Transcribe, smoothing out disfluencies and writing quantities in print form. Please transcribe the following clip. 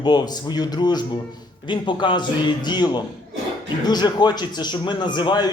Любов, свою дружбу він показує ділом. І дуже хочеться, щоб ми, називаючи